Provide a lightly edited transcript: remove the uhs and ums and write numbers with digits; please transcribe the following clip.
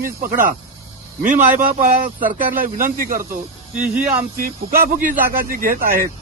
पकडा. मी मायबाप सरकारला विनंती करतो की ही आमची फुकाफुकी जागा जी घेत आहेत.